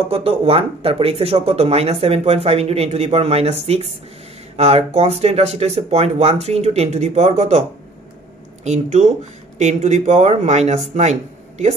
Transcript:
কত? 1। তারপর এক্স এর সহগ কত? -7.5 into 10 to the power -6। R constant রাশিটা হচ্ছে 0.13 into 10 to the power কত? Into 10 to the power -9, ঠিক আছে।